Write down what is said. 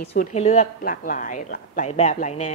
ชุดให้เลือกหลากหลายหลายแบบหลายแน